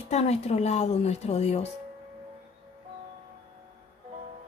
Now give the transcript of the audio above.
Está a nuestro lado nuestro Dios.